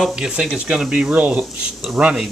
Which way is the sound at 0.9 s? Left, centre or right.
Right.